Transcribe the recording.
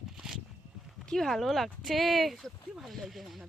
কি ভালো লাগছে। সত্যি ভালো লাগছে। মনে।